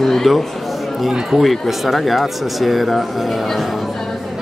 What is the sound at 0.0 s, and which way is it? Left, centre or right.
Speech, centre.